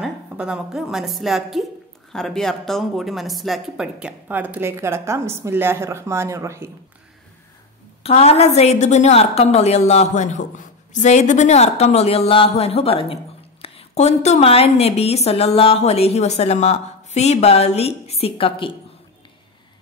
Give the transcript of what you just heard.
അപ്പോൾ നമുക്ക് മനസ്സിലാക്കി അറബി അർത്ഥവും കൂടി മനസ്സിലാക്കി പഠിക്കാം. പാഠത്തിലേക്ക് കടക്കാം. ബിസ്മില്ലാഹിർ റഹ്മാനിർ റഹീം. ഖാല സൈദ് ബിൻ അർഖം റളിയല്ലാഹു അൻഹു, സൈദ് ബിൻ അർഖം റളിയല്ലാഹു അൻഹു പറഞ്ഞു, കുന്തു മഅൻ നബി സല്ലല്ലാഹു അലൈഹി വസല്ലമ ഫീ ബാലി സിക്കക്കി.